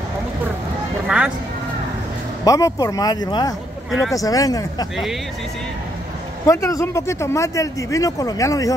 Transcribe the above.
Vamos por más. Vamos por más, ¿verdad? Y lo que se vengan. Sí, sí, sí. Cuéntanos un poquito más del Divino Colombiano, dijo.